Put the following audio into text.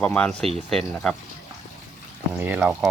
ประมาณ4 เซนนะครับ ตรงนี้เราก็